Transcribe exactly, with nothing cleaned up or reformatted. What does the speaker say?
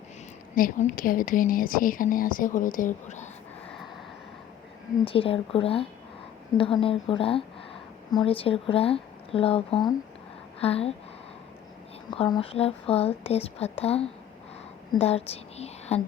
দেখুন কীভাবে ধুয়ে নিয়েছি। এখানে আছে হলুদের গুঁড়া, জিরার গুঁড়া, ধনের গুঁড়া, মরিচের গুঁড়া, লবণ আর গরম মশলার ফল, তেজপাতা, দারচিনি আর।